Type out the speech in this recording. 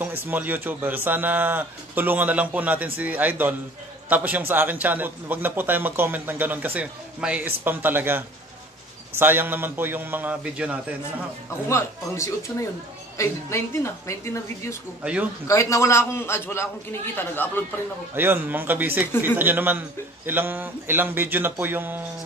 Small YouTuber, sana tulungan na lang po natin si Idol. Tapos yung sa akin channel, wag na po tayo mag-comment ng ganun kasi may spam talaga. Sayang naman po yung mga video natin. Ano? Ako nga, pang 18 na yun. Ay, 19 na. 19 na videos ko. Ayun. Kahit na wala akong ads, wala akong kinikita, nag-upload pa rin ako. Ayun, mga kabisig, kita nyo naman ilang video na po yung